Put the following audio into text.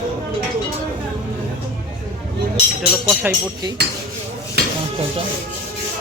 এটা হলো কষাই পট্টি।